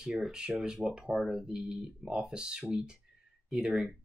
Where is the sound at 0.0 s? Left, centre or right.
Centre.